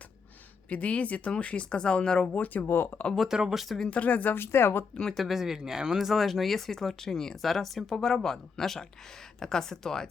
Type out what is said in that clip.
В під'їзді, тому що їй сказали на роботі, бо або ти робиш собі інтернет завжди, або ми тебе звільняємо. Незалежно, є світло чи ні. Зараз всім по барабану, на жаль, така ситуація.